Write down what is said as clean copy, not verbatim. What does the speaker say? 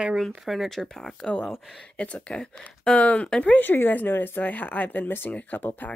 My room furniture pack. Oh well, it's okay. I'm pretty sure you guys noticed that I've been missing a couple packs.